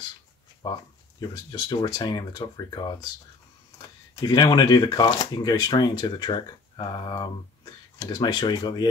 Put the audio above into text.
But you're still retaining the top three cards. If you don't want to do the cut, you can go straight into the trick. And just make sure you've got the